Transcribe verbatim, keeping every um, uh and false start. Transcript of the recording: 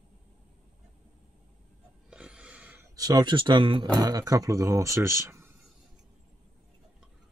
So I've just done uh, a couple of the horses.